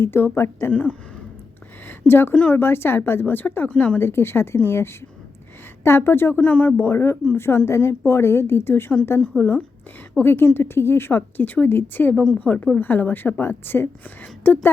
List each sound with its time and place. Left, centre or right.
0.0 s a woman's voice: left
0.7 s a woman's voice: centre
1.9 s a sound: left
2.3 s speech: centre
2.6 s a woman's voice: left
4.0 s a woman's voice: left
6.4 s a woman's voice: left
6.8 s a woman's voice: left